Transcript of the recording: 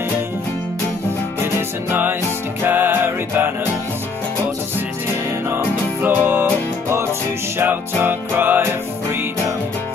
It isn't nice to carry banners or to sit in on the floor or to shout our cry of freedom.